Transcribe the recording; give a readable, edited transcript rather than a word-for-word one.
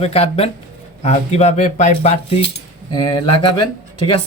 কাটবেন আর কিভাবে পাইপ বাড়তি লাগাবেন, ঠিক আছে।